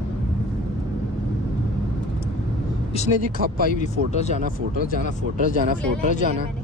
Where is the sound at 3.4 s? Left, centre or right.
Right.